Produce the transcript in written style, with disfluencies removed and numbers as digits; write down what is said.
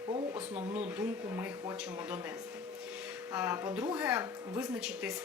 Яку основну думку ми хочемо донести. По-друге, визначити.